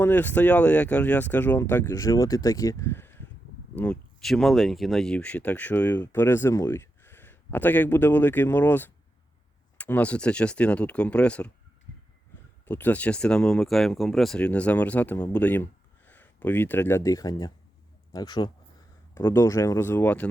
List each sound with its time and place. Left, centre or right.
0.0 s speech: centre
12.6 s speech: centre